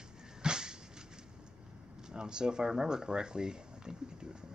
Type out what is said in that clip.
So if I remember correctly, I think we can do it from